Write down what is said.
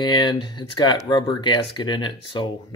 And it's got rubber gasket in it, so